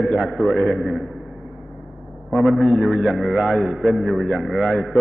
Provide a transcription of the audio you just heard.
จากตัวเอง ว่ามันมีอยู่อย่างไรเป็นอยู่อย่างไร